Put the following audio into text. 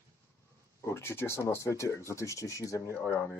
Určitě jsou na světě exotičtější země a já.